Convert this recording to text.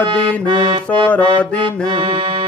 दिन, सारा दिन।